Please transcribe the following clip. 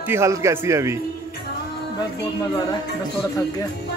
की हालत कैसी है अभी? बस बहुत मज़ा आ रहा है, बस थोड़ा थक गया।